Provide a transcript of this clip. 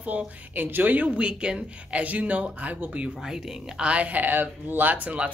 Enjoy your weekend. As you know, I will be writing. I have lots and lots.